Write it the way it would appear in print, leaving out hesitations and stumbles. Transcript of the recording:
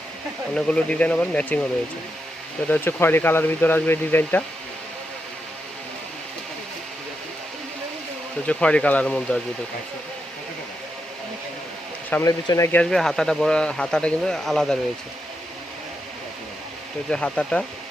অনেকগুলো ডিজাইন আবার ম্যাচিংও রয়েছে। তো এটা হচ্ছে খয়েরি কালার ভিতরে আসবে এই ডিজাইনটা। তো হচ্ছে খয়েরি কালারের মধ্যে আসবে দেখুন। সামনে পিছনে একই আসবে, হাতাটা বড়, হাতাটা কিন্তু আলাদা রয়েছে। তো হচ্ছে হাতাটা।